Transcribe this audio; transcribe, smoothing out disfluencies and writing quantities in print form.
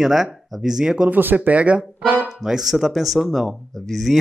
Né? A vizinha é quando você pega, não é isso que você está pensando, não. A vizinha.